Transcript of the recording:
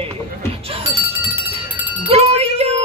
Goeie.